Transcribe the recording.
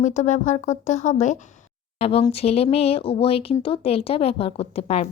ব্যবহার করতে হবে এবং ছেলে মেয়ে উভয়ে কিন্তু তেলটা ব্যবহার করতে পারবে।